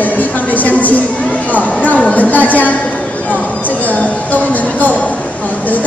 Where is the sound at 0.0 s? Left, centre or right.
Left.